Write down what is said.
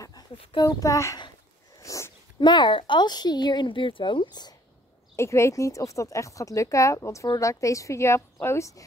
We verkopen. Maar als je hier in de buurt woont, ik weet niet of dat echt gaat lukken, want voordat ik deze video heb gepost,